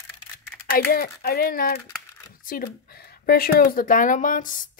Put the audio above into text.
I did not see the, pretty sure it was the Dinobots.